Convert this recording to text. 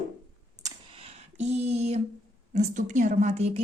І наступні аромати, які